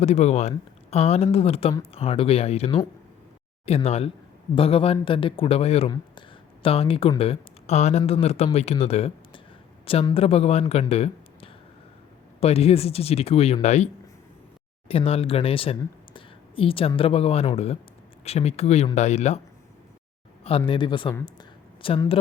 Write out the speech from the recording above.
ഭഗവാൻ ആനന്ദ നൃത്തം ആടുകയായിരുന്നു. എന്നാൽ ഭഗവാൻ തന്റെ കുടവയറും താങ്ങിക്കൊണ്ട് ആനന്ദ നൃത്തം വയ്ക്കുന്നത് ചന്ദ്രഭഗവാൻ കണ്ട് പരിഹസിച്ചു ചിരിക്കുകയുണ്ടായി. എന്നാൽ ഗണേശൻ ഈ ചന്ദ്രഭഗവാനോട് ക്ഷമിക്കുകയുണ്ടായില്ല. അന്നേ ദിവസം ചന്ദ്ര.